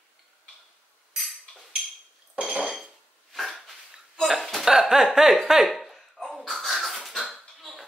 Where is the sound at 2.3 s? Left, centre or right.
Right.